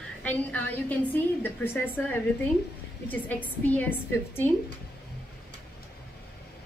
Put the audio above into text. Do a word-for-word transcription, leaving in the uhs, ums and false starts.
And uh, you can see the processor, everything, which is X P S fifteen.